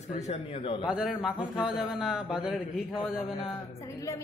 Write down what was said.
সরিষা নিয়ে যাওয়া লাগবে। বাজারের মাখন খাওয়া যাবে না, বাজারের ঘি খাওয়া যাবে না। স্যার, এগুলো আমি।